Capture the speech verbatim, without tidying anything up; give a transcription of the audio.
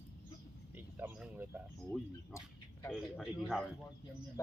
อีกตำหุ่งเลยป่ะ โอ้ยเนาะเอ้ยพระเอกกินข้าวเลย